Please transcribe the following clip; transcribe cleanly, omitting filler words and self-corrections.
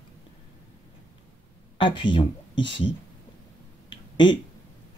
Appuyons ici et